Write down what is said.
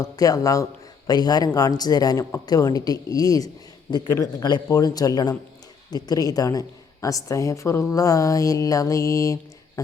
ഒക്കെ അള്ളാഹു പരിഹാരം കാണിച്ചു തരാനും ഒക്കെ വേണ്ടിയിട്ട് ഈ ദിക്ർ നിങ്ങളെപ്പോഴും ചൊല്ലണം. ദിക്ർ ഇതാണ്: അസ്തഗ്ഫിറുല്ലാഹിൽ അലീം.